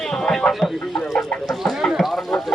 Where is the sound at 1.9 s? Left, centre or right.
Centre.